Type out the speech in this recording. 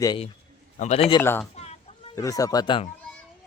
જાય. આમ પતંગ જેટલા રૂસા પતંગ.